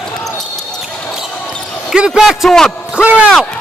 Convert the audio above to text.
Give it back to him. Clear out.